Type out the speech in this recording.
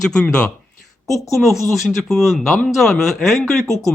제품입니다. 꼬꼬마 후속 신제품은 남자라면 앵그리 꼬꼬마.